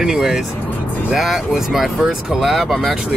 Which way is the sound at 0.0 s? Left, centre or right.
Centre.